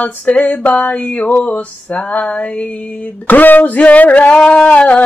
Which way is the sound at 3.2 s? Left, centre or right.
Left.